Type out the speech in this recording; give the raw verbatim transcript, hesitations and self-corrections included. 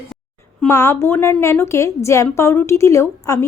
মা, বোন আর ন্যানোকে জ্যাম পাউরুটি দিলেও আমি।